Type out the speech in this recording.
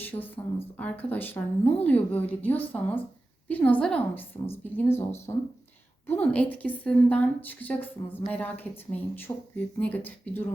Yaşıyorsanız arkadaşlar, ne oluyor böyle diyorsanız bir nazar almışsınız, bilginiz olsun. Bunun etkisinden çıkacaksınız, merak etmeyin. Çok büyük negatif bir durum.